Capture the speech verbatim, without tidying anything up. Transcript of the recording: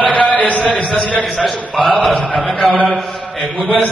Acá esta, esta silla que está desocupada para sentarme acá a hablar. Eh, muy buenas.